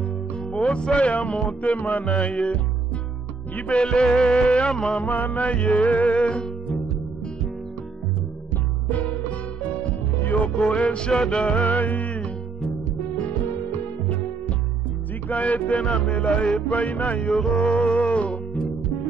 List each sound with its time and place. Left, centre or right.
0.7 s music: left
3.6 s music: left
5.0 s music: left
5.5 s music: left
6.0 s music: left
10.2 s music: left
10.7 s music: left
11.6 s music: left
15.2 s music: left
17.2 s music: centre; by 18.4 s left